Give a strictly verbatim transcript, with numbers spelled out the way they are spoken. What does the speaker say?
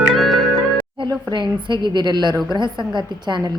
Hello friends, ಹೇಗಿದ್ದೀರೆಲ್ಲರೂ? ಗೃಹ ಸಂಗಾತಿ channel.